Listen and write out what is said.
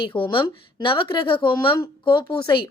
ஹோமம், நவக்கிரக ஹோமம், கோபூசை.